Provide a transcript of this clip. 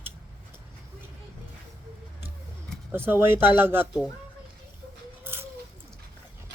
Pasaway talaga to.